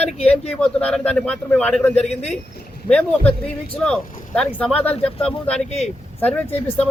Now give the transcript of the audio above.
దానికి ఏం చేయబోతున్నారని దాన్ని మాత్రం మేము అడగడం జరిగింది. మేము ఒక 3 వీక్స్లో దానికి సమాధానం చెప్తాము, దానికి సర్వే చేపిస్తాము.